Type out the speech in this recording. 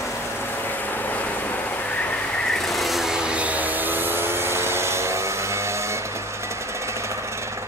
(no speech)